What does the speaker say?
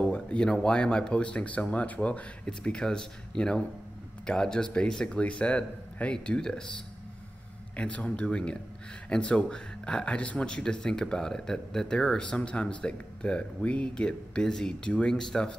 You know, why am I posting so much? Well, it's because, you know, God just basically said, hey, do this. And so I'm doing it. And so I just want you to think about it, that there are sometimes that we get busy doing stuff.